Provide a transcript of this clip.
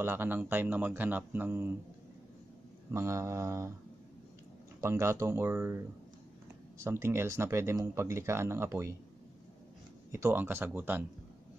Wala ka ng time na maghanap ng mga panggatong or something else na pwede mong paglikaan ng apoy. Ito ang kasagutan.